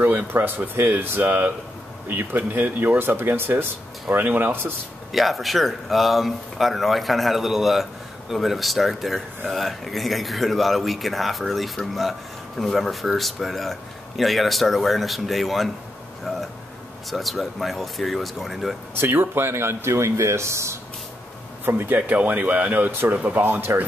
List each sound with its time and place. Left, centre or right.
0.3 s speech: right
4.5 s speech: right
5.1 s speech: centre
18.9 s speech: right
21.6 s speech: right